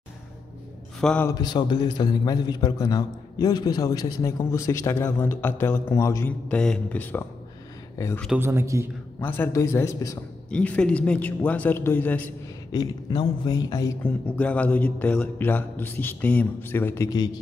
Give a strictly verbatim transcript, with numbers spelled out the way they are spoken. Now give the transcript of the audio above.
Fala pessoal, beleza? Trazendo aqui mais um vídeo para o canal. E hoje, pessoal, vou estar ensinando aí como você está gravando a tela com áudio interno, pessoal. É, eu estou usando aqui um A zero dois S, pessoal. Infelizmente, o A zero dois S ele não vem aí com o gravador de tela já do sistema. Você vai ter que